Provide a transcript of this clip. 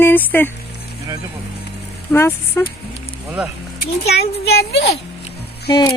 Enişte. Günaydın oğlum. Nasılsın? Valla. Geldi geldi. He.